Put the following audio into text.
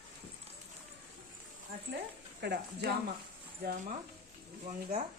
అట్లే ఇక్కడ జామ, వంగ.